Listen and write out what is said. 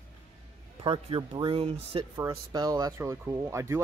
Park your broom, sit for a spell. That's really cool. I do